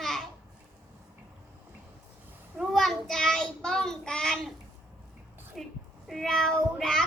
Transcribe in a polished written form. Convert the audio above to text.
ร่วมใจป้องกัน เรารัก